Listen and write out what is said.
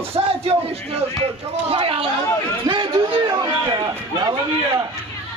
Offside, jong. Ja, nee, doe niet, jong. Ja, maar niet, hè.